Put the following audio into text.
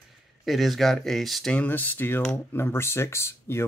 It has got a stainless steel number 6